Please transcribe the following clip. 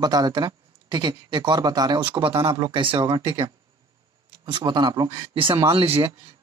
बता देते ना, ठीक है। एक और बता रहे हैं, उसको बताना आप लोग कैसे होगा, ठीक है, उसको बताना आप लोग। जैसे मान लीजिए।